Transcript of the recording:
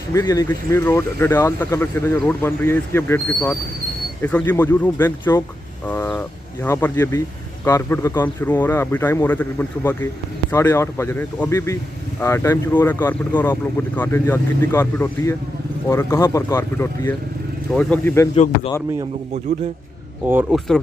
कश्मीर यानी कश्मीर रोड डडियाल तक से जो रोड बन रही है, इसकी अपडेट के साथ इस वक्त जी मौजूद हूँ बैंक चौक। यहाँ पर जी अभी कारपेट का काम शुरू हो रहा है। अभी टाइम हो रहा है तकरीबन सुबह के 8:30 बज रहे हैं। तो अभी भी टाइम शुरू हो रहा है कारपेट का और आप लोगों को दिखाते हैं जी आज कितनी कारपेट होती है और कहाँ पर कारपेट होती है। तो इस वक्त जी बैंक चौक बाज़ार में ही हम लोग मौजूद हैं और उस तरफ।